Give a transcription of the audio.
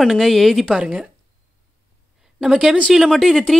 பண்ணுங்கள், எழுதி பாருங்கள். நம்ம கெமிஸ்ட்ரியில் மட்டும் இது 3.